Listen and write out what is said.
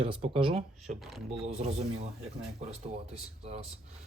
Ще раз покажу, щоб було зрозуміло, як нею користуватись зараз.